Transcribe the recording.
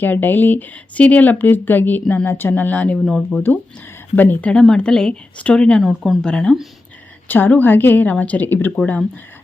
Daily serial ಅಪ್ಡೇಟ್ಸ್ಗಾಗಿ ನನ್ನ ಚಾನಲ್ನ ನೀವು ನೋಡ್ಬೋದು. ಬನ್ನಿ, ತಡ ಮಾಡ್ದಲೇ ಸ್ಟೋರಿನ ನೋಡ್ಕೊಂಡು ಬರೋಣ. ಚಾರು ಹಾಗೆ ರಾಮಾಚಾರಿ ಇಬ್ಬರು ಕೂಡ.